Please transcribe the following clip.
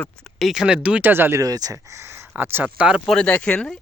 এইখানে দুইটা জালি রয়েছে। আচ্ছা, তারপরে দেখেন।